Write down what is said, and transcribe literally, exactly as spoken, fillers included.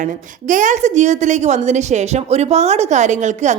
ഗയാൽസ് ജീവിതത്തിലേക്ക് വന്നതിന് ശേഷം ഒരുപാട് കാര്യങ്ങൾക്ക്.